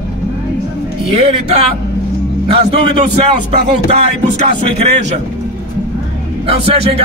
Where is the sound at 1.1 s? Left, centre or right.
Right.